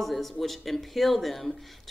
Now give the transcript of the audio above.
Which impel them.